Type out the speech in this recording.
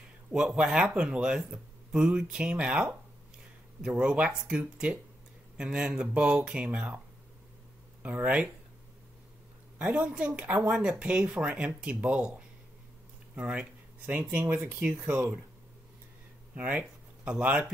What happened was the food came out, the robot scooped it, and then the bowl came out. All right. I don't think I wanted to pay for an empty bowl. All right. Same thing with the Qcode. All right. A lot of